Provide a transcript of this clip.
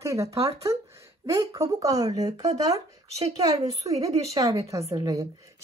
Tartın ve kabuk ağırlığı kadar şeker ve su ile bir şerbet hazırlayın.